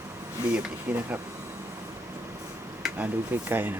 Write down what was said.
บีบอีกทีนะครับ ดูใกล้ๆนะ